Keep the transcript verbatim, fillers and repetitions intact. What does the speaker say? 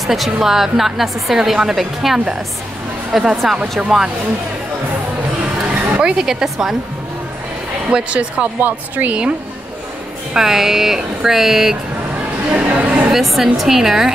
That you love, not necessarily on a big canvas, if that's not what you're wanting. Or you could get this one, which is called Walt's Dream by Greg Visintainer.